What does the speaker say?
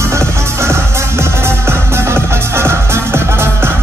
(no speech)